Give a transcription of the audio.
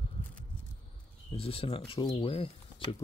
Is this an actual way to